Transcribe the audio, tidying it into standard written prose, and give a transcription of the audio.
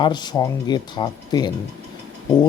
সঙ্গে থাকতেন।